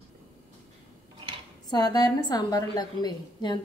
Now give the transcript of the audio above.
സാധാരണ സാമ്പാർ ഉണ്ടാക്കുമ്പോൾ ഞാൻ